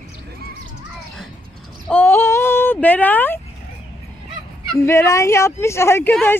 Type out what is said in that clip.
Oo Beren. Beren yatmış arkadaş.